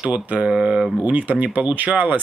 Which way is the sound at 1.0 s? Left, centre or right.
Right.